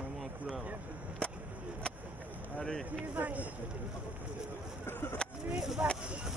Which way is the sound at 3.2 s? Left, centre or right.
Right.